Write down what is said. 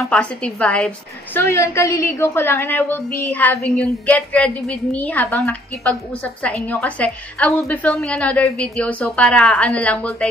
Positive vibes. So yun, kaliligo ko lang and I will be having yung get ready with me habang nakikipag-usap sa inyo kasi I will be filming another video. So para ano lang, multi